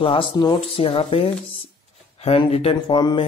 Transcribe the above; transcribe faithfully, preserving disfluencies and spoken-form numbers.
Class notes यहाँ पे hand written form में।